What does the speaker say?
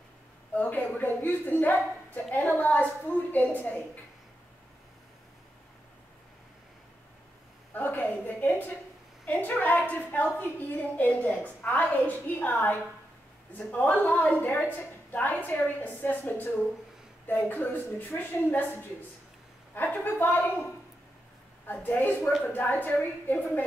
Okay, we're going to use the net to analyze food intake. Okay, the Interactive Healthy Eating Index, IHEI, is an online dietary assessment tool that includes nutrition messages. After providing a day's worth of dietary information,